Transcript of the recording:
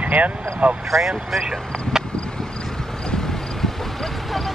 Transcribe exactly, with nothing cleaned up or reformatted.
End of transmission.